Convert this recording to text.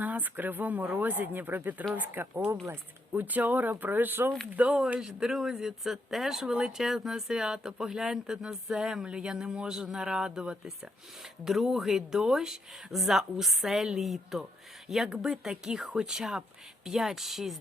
Нас в Кривому Розі, Дніпропетровська область. Учора пройшов дощ, друзі, це теж величезне свято. Погляньте на землю, я не можу нарадуватися. Другий дощ за усе літо. Якби таких хоча б 5-6.